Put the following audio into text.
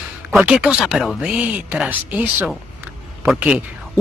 Cualquier cosa, pero ve tras eso. Porque